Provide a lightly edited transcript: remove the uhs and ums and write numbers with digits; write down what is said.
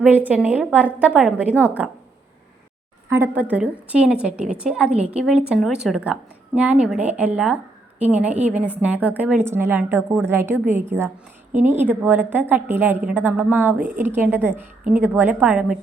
വെളിച്ചെണ്ണയിൽ വറുത്ത പഴംപൊരി നോക്കാം. അടപ്പത്തൊരു ചീനച്ചട്ടി വെച്ച് അതിലേക്ക് വെളിച്ചെണ്ണ ഒഴിച്ചു കൊടുക്കാം. ഞാനിവിടെ എല്ലാ ഇങ്ങനെ ഈവനിങ് സ്നാക്കൊക്കെ വെളിച്ചെണ്ണയിലാണ് കേട്ടോ കൂടുതലായിട്ട് ഉപയോഗിക്കുക. ഇനി ഇതുപോലത്തെ കട്ടിയിലായിരിക്കണം കേട്ടോ നമ്മൾ മാവ് ഇരിക്കേണ്ടത്. ഇനി ഇതുപോലെ പഴമിട്ട്.